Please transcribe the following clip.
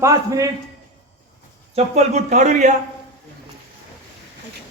5 minute चप्पल बूट काढून घ्या.